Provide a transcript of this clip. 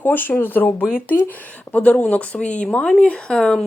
Хочу зробити подарунок своїй мамі.